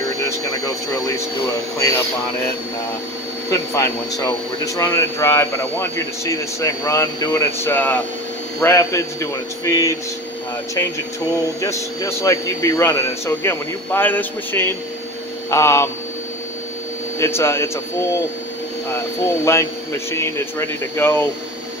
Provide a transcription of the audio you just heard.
We were just going to go through, at least do a cleanup on it, and couldn't find one. So we're just running it dry, but I wanted you to see this thing run, doing its rapids, doing its feeds, changing tool, just like you'd be running it. So again, when you buy this machine, it's a full length machine. It's ready to go.